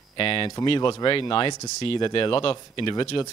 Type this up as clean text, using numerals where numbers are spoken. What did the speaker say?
And for me, it was very nice to see that there are a lot of individuals.